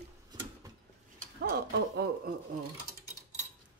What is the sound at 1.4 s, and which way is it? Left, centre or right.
Speech, right.